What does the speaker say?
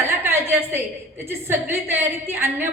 काळजी असते, त्याची सगळी तयारी ती आणण्या.